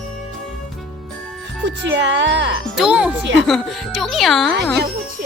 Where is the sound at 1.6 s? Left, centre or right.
Right.